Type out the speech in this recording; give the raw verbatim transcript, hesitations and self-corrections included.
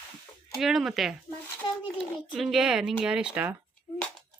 ಹೇಳು ಮತ್ತೆ. ಮರ್ತೋಗಿದ್ದೀನಿ. ನಿಂಗೆ ನಿಂಗೆ ಯಾರಿಷ್ಟ?